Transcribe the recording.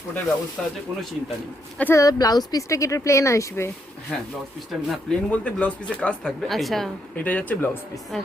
ট্রান্সপোর্টের ব্যবস্থা আছে, কোনো চিন্তা নেই। আচ্ছা দাদা, ব্লাউজ পিসটা কি এটা প্লেন আসবে? হ্যাঁ, ব্লাউজ পিসটা না, প্লেন বলতে ব্লাউজ পিসের কাজ থাকবে। এটা যাচ্ছে ব্লাউজ পিস।